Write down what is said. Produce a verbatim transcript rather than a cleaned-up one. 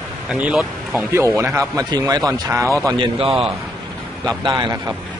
อันนี้รถของพี่โอนะครับ มาทิ้งไว้ตอนเช้าตอนเย็นก็ รับได้นะครับ